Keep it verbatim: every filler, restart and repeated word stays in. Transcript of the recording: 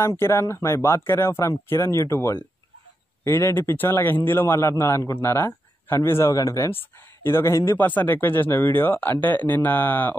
नाम किरण, मैं बात कर रहा हूँ from Kiran YouTube world. ఏంటంటే పిచ్చోన్లాగా హిందీలో మాట్లాడుతున్నాడు అనుకుంటున్నారా? కన్ఫ్యూజ్ అవ్వకండి ఫ్రెండ్స్. ఇది ఒక హిందీ పర్సన్ రిక్వెస్ట్ చేసిన వీడియో. అంటే నిన్న.